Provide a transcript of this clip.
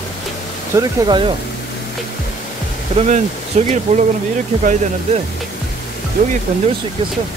저렇게 가요. 그러면 저기를 보려고 그러면 이렇게 가야 되는데 여기 건널 수 있겠어?